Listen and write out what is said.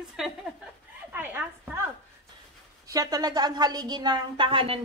I ask help. Siya talaga ang haligi ng tahanan.